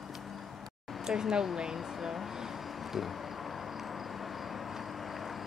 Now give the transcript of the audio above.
There's no lanes though. No.